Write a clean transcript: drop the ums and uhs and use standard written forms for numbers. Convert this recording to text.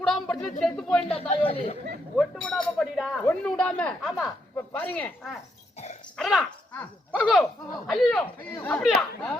விடாம படிச்சு செத்து போயிண்டா தாயோலி. ஒண்ணு விடாம படிடா. ஒண்ணு விடாம. ஆமா. இப்ப பாருங்க. அடடா. ஓஹோ. ஐயோ. அப்படியா?